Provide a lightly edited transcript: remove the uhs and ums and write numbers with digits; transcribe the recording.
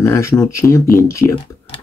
National Championship.